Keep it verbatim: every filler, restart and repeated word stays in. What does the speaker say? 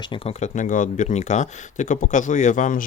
Właśnie konkretnego odbiornika, tylko pokazuję Wam,